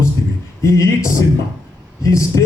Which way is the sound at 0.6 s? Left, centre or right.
Left.